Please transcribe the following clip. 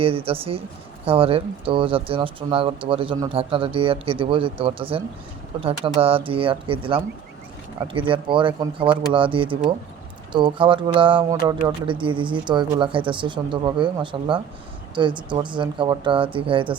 দিতেছি খাবারের, তো যাতে নষ্ট না করতে পারি জন্য ঢাকনাটা দিয়ে আটকে দেবো, দেখতে পারতেছেন। তো ঢাকনাটা দিয়ে আটকে দিলাম। আটকে দেওয়ার পর এখন খাবারগুলা দিয়ে দিব। তো খাবারগুলা মোটামুটি অলরেডি দিয়ে দিছি। তো এগুলা খাইতেছে সুন্দরভাবে মাশাআল্লাহ। তো এই দেখতে পারতেছেন খাবারটা দিয়ে খাইতেছে।